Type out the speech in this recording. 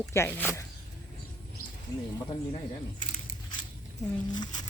กใหญ่เลยนะ นี่บ่ทันมีในเด้นี่